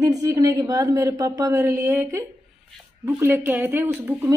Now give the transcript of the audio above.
दिन सीखने के बाद मेरे पापा मेरे लिए एक बुक लेके आए थे। उस बुक में।